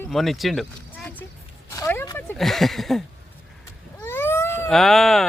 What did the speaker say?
మొన్న ఇచ్చిండు. ఆ.